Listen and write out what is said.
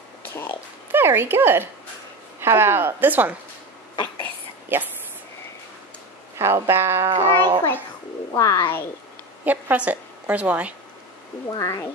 K. Very good. How about this one? X. Yes. How about... Can I click Y? Yep, press it. Where's Y? Y.